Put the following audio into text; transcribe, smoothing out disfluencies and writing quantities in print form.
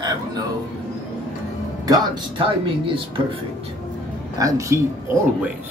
Have known. God's timing is perfect, and He always